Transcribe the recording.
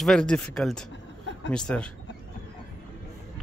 Very difficult, mister.